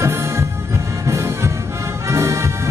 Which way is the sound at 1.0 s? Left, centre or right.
Right.